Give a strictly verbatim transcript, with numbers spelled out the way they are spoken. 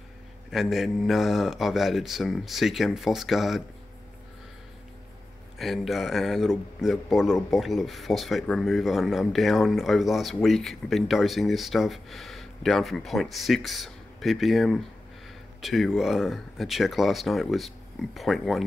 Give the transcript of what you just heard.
And then uh, I've added some Seachem PhosGuard and, uh, and a little, bought a little bottle of phosphate remover, and I'm down over the last week. I've been dosing this stuff down from zero point six P P M to uh, a check last night was zero point one.